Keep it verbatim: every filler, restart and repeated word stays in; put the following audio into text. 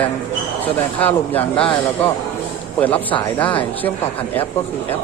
งแสดงค่าลมยางได้ แล้วก็เปิดรับสายได้เชื่อมต่อผ่านแอปก็คือแอป